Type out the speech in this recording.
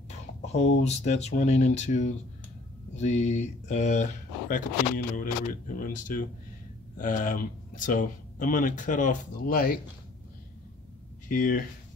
hose that's running into the rack and pinion or whatever it runs to. So I'm going to cut off the light here.